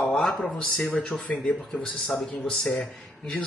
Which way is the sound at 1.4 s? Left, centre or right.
Centre.